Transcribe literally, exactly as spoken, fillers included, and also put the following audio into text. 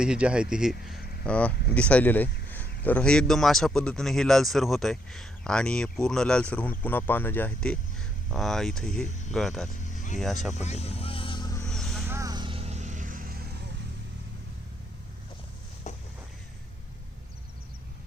हे जे आहे ते हे दिसायलेलं आहे. तर हे एकदम अशा पद्धतीने हे लालसर होत आहे आणि पूर्ण लालसर होऊन पुन्हा पानं जे आहे ते इथे हे गळतात, हे अशा पद्धतीने.